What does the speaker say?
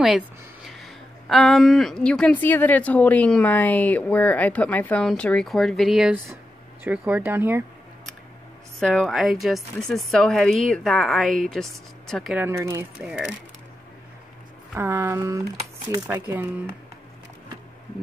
Anyways, you can see that it's holding where I put my phone to record videos, to record down here. So this is so heavy that I just took it underneath there. See if I can.